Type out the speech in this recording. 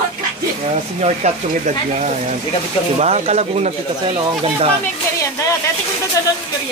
Ayan, Senior Cat yung edad niya. Ayan. Diba? Ang kalago ng Tita Sel, oh, ang ganda. Merienda. Dati kung dadalan.